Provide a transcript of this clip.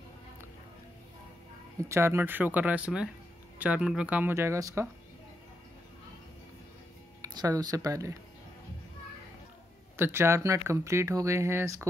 4 minute show कर रहा है इस समय, 4 मिनट में काम हो जाएगा इसका, शायद उससे पहले। तो 4 मिनट कंप्लीट हो गए हैं इसको।